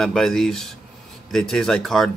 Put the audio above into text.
Not buy these. They taste like cardboard.